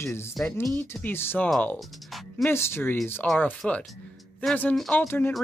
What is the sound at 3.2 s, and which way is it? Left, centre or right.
Speech, left.